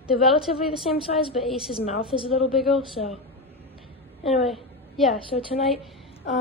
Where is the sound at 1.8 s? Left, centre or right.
Left.